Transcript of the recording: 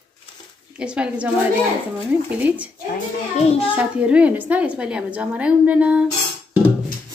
यसपालिको जमरा देखाउनुहोस् त मम्मी प्लिज। साथीहरू हेर्नुहोस् न, यसपालि हाम्रो जमरै उम्रेन।